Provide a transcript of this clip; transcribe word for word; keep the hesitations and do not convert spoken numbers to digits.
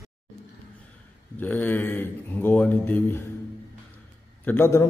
જય ગોવાની દેવી. કેટલા ધર્મ.